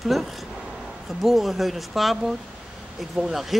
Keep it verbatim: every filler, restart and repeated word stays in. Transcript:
Plug, geboren Heune Spaarboot. Ik woon al heel